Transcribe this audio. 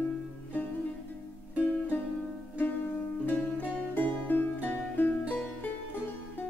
(no speech)